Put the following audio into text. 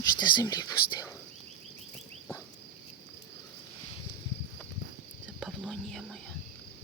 Що ти землі пустив? О. Це павлонія моя.